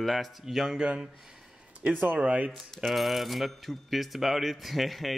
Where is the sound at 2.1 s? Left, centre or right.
Right.